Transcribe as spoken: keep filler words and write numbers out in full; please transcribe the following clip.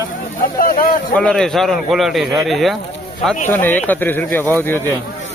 Colour એ સારો ને quality સારી છે. સાતસો ને એકત્રીસ રૂપિયા ભાવ થયો છે.